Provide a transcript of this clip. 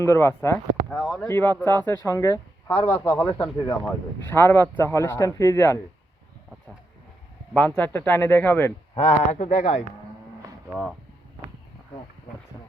সুন্দর বাচ্চা, হ্যাঁ? হ্যাঁ, অনেক। কি বাচ্চা আছে সঙ্গে? ষাঁড় বাচ্চা, হলস্টাইন ফ্রিজিয়ান হয়েছে। ষাঁড় বাচ্চা, হলস্টাইন ফ্রিজিয়ান। আচ্ছা, বাচ্চা একটা টাইনে দেখাবেন? হ্যাঁ, একটু দেখাই। আচ্ছা।